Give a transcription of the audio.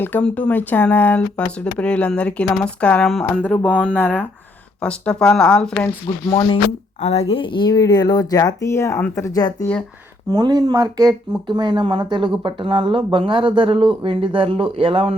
Welcome to my channel. పసుడు ప్రియులందరికీ నమస్కారం. అందరూ బాగున్నారా? First of all, all friends, good morning. అలాగే ఈ వీడియోలో జాతీయ, అంతర్జాతీయ మూలిన్ మార్కెట్, ముఖ్యమైన మన తెలుగు పట్టణాల్లో బంగారు ధరలు, వెండి ధరలు ఎలా.